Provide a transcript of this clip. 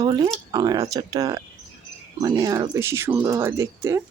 তাহলে আমের আচারটা মানে আরও বেশি সুন্দর হয় দেখতে।